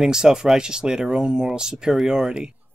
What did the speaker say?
Self-righteously at her own moral superiority.